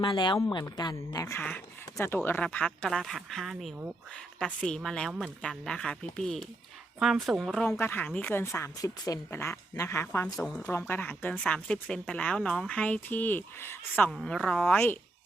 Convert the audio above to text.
มาแล้วเหมือนกันนะคะจตุรพักษ์กระถาง5 นิ้วกัดสีมาแล้วเหมือนกันนะคะพี่ๆความสูงรวมกระถางนี่เกิน 30 เซนไปแล้วนะคะ ความสูงรวมกระถางเกิน 30 เซนไปแล้วน้องให้ที่ 200